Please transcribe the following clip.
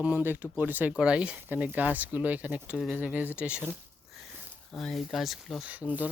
সম্বন্ধে একটু পরিচয় করাই। এখানে গাছগুলো, এখানে একটু ভেজিটেশন, এই গাছগুলো সুন্দর।